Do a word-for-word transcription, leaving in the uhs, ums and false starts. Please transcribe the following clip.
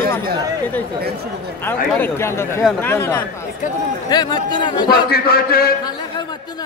উপস্থিত হয়েছে।